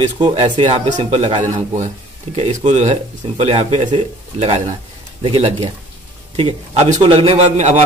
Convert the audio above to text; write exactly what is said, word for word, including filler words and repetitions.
इसको ऐसे यहाँ पे सिंपल लगा देना हमको है, ठीक है। इसको जो है सिंपल यहाँ पे ऐसे लगा देना है, देखिए लग गया, ठीक है। अब इसको लगने के बाद में अब।